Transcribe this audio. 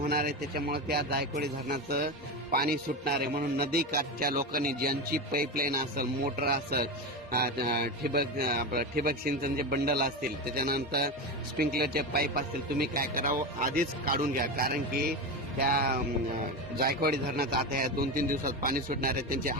होणार आहे, त्याच्यामुळे त्या जायकवाडी धरणाचं पाणी सुटणार आहे. म्हणून नदी काठच्या लोकांनी ज्यांची पाईपलाईन असेल, मोटर असेल, ठिबक सिंचनचे बंडल असतील, त्याच्यानंतर स्प्रिंकलरचे पाईप असतील, तुम्ही काय करावं, आधीच काढून घ्या. कारण की त्या जायकवाडी धरणाचं आता या 2-3 दिवसात पाणी सुटणार आहे. त्यांचे.